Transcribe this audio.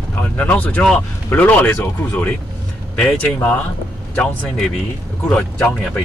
အော်နောက်ဆိုကျွန်တော်ဘယ်လိုလုပ်ရလဲဆိုအခုဆိုလေဘယ်အချိန်မှာကျောင်းဆင်းနေပြီအခုတော့ကျောင်းနေပိတ်။